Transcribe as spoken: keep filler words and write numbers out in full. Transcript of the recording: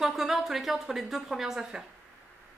Point commun en tous les cas entre les deux premières affaires.